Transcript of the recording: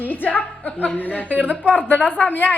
ഇവിടുന്ന് പുറത്തിടാൻ സമയമായി.